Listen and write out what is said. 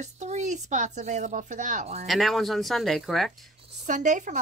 There's 3 spots available for that one. And that one's on Sunday, correct? Sunday from